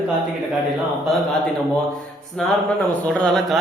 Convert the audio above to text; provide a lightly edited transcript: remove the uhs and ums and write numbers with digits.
கார்த்திகிட்ட காட்டிடலாம். அப்பதான் கார்த்தி நம்புவோம். நார்மலாக நம்ம சொல்றதெல்லாம்.